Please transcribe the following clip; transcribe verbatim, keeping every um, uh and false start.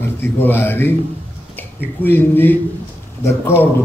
Particolari e quindi, d'accordo.